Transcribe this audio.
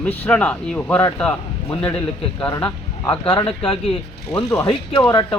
ಮಿಶ್ರಣ ಈ ಹೋರಾಟ ಮುನ್ನಡೆಯಲಿಕ್ಕೆ ಕಾರಣ. ಆ ಕಾರಣಕ್ಕಾಗಿ ಒಂದು ಐಕ್ಯ ಹೋರಾಟ.